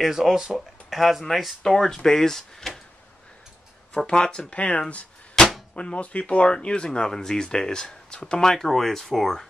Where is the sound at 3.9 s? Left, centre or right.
Centre.